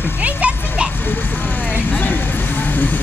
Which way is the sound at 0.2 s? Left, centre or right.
Right.